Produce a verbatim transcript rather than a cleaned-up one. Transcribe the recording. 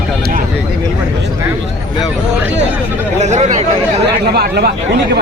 అట్లా బా, అట్లా బా.